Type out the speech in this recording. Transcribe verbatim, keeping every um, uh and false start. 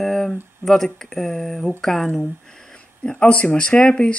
Wat ik uh, hoek K noem. Als die maar scherp is.